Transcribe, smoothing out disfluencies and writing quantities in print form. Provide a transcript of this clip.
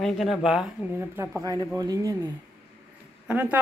Kain ka na ba? Hindi na pinapakain ni Pauline yan eh. Anong tawag?